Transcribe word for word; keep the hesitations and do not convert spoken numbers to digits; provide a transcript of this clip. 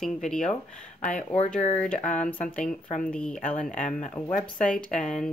Video. I ordered um, something from the L and M website and